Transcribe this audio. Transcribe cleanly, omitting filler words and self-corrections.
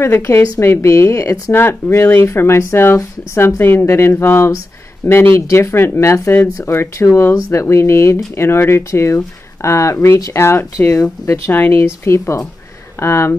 The case may be, it's not really for myself something that involves many different methods or tools that we need in order to reach out to the Chinese people.